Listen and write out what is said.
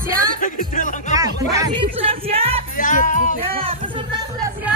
Siap? Wasit sudah siap? Siap. Ya, peserta sudah siap?